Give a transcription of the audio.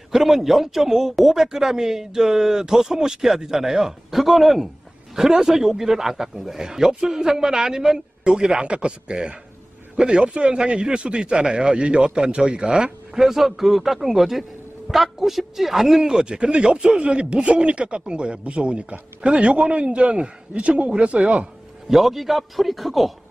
그러면 0.5, 500g이 더 소모시켜야 되잖아요. 그거는 그래서 여기를 안 깎은 거예요. 엽소 현상만 아니면 여기를 안 깎았을 거예요. 근데 엽소 현상이 이럴 수도 있잖아요. 이 어떤 저기가. 그래서 깎은 거지. 깎고 싶지 않는 거지. 근데 엽소 현상이 무서우니까 깎은 거예요. 무서우니까. 그래서 요거는 이제 이 친구가 그랬어요. 여기가 풀이 크고.